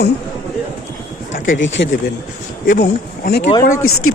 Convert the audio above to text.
তাকে রেখে দেবেন। এবং অনেকে করে কি স্কিপ।